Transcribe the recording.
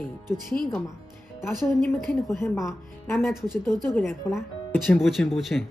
就请一个嘛，到时候你们肯定会很忙，难免出去多走个人户啦。不请不请不请。